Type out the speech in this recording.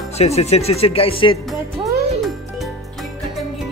Sit, sit, sit, sit, sit, guys, sit.